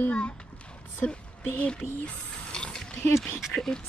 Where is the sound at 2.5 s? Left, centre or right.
Centre.